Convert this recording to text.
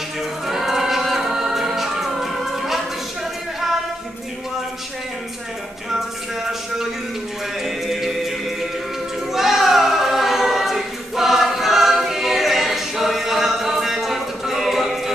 Let me show you how to give me one chance, and I promise that I'll show you the way. Whoa, I'll take you far from here and show you how the night turns to day.